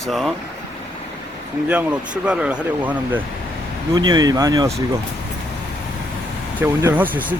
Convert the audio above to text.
그래서 공장으로 출발을 하려고 하는데 눈이 많이 와서 이거 제가 운전을 할 수 있을지.